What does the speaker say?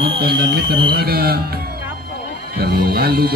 Penonton dan mitra olahraga terlalu.